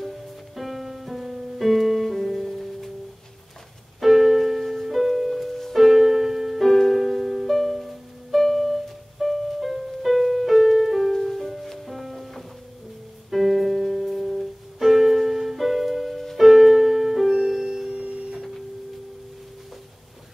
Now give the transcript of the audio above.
(no speech)